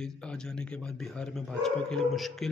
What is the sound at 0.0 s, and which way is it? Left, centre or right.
Speech, centre.